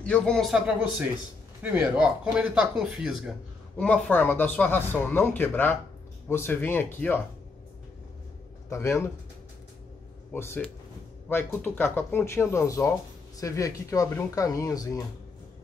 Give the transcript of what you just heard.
E eu vou mostrar pra vocês. Primeiro, ó, como ele tá com fisga. Uma forma da sua ração não quebrar, você vem aqui, ó. Tá vendo? Você vai cutucar com a pontinha do anzol. Você vê aqui que eu abri um caminhozinho.